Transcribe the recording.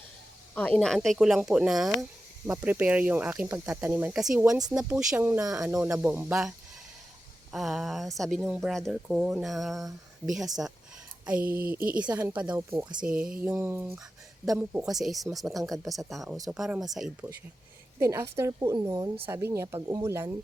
Inaantay ko lang po na ma-prepare yung aking pagtataniman. Kasi once na po siyang na bomba, sabi nung brother ko na bihasa, ay iisahan pa daw po kasi yung damo po kasi is mas matangkad pa sa tao. So para masaid po siya. Then after po nun, sabi niya pag umulan,